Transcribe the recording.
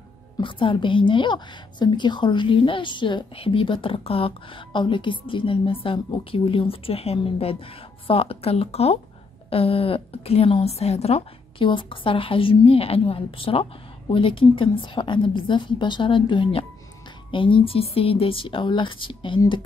مختار بعناية، فما كيخرج ليناش حبيبات رقاق اولا كيسد لينا المسام وكيوليو مفتوحين من بعد. فكنلقاو Cleanance Hydra كيوافق صراحة جميع أنواع البشرة، ولكن كنصحوا أنا بزاف البشرة الدهنية. يعني انتي سيداتي او أختي عندك.